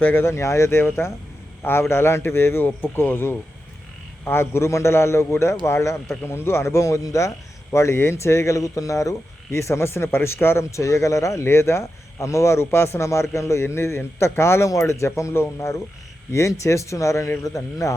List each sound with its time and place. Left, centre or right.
0.0 s a man's voice: left